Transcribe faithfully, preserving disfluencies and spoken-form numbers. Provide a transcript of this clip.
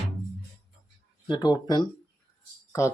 এটা ওপেন। কাজ।